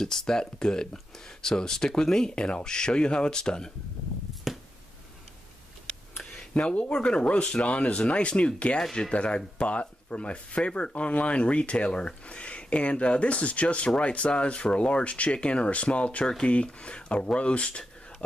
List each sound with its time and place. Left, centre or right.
0.0 s speech: centre
4.5 s finger snapping: centre
6.5 s speech: left